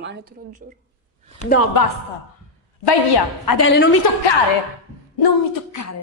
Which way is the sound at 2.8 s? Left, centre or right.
Left.